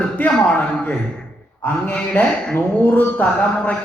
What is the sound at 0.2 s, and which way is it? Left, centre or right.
Speech, left.